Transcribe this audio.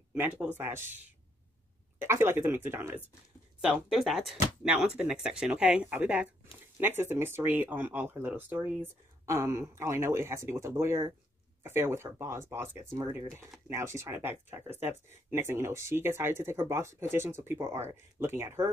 Magical slash, I feel like it's a mix of genres. So there's that. Now on to the next section, okay? I'll be back. Next is the mystery, All Her Little Stories. All I know, it has to do with a lawyer affair with her boss. Boss gets murdered. Now she's trying to backtrack her steps. Next thing you know, she gets hired to take her boss position, so people are looking at her.